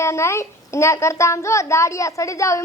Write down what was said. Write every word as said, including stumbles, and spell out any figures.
નહીં, એના કરતા આમ જો દાડિયા સડી જાવ.